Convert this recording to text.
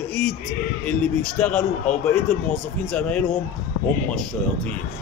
اللي بيشتغلوا أو بقية الموظفين زمايلهم هم الشياطين.